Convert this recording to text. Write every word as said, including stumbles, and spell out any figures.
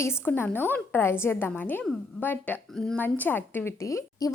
తీసుకున్నాను ట్రై చేద్దామని, బట్ మంచి యాక్టివిటీ.